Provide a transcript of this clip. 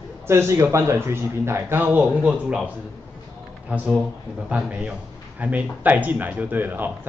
这是一个翻转学习平台。刚刚我有问过朱老师，他说你们班没有，还没带进来就对了哈。